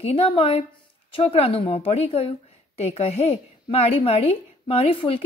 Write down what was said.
ન મળે. છોકરાનું મોં પડી ગયું. તે કહે, માડી માડી, મારી ફૂલકી.